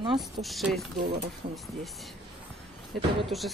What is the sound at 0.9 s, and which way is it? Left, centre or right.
Speech, right.